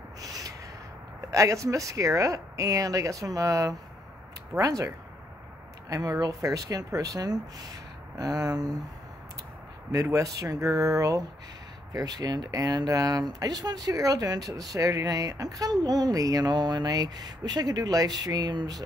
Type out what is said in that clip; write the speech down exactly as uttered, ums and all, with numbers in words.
I got some mascara and I got some uh, bronzer. I'm a real fair-skinned person, um, Midwestern girl, fair-skinned, and um, I just wanted to see what you're all doing to the Saturday night. I'm kind of lonely, you know, and I wish I could do live streams.